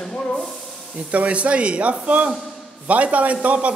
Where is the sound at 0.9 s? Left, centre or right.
Right.